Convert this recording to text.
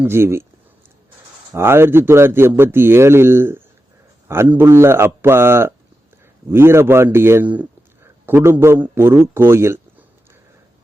சிரஞ்சீவி. 1987இல் அன்புள்ள அப்பா, வீரபாண்டியன், குடும்பம் ஒரு கோயில்.